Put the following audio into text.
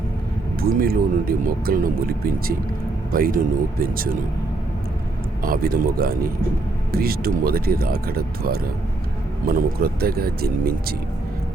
భూమిలో నుండి మొక్కలను మొలిపించి పైరును పెంచును. ఆ విధముగానే క్రీస్తు మొదటి రాకడ ద్వారా మనము క్రొత్తగా జన్మించి.